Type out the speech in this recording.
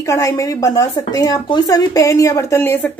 कढ़ाई में भी बना सकते हैं, आप कोई सा भी पैन या बर्तन ले सकते।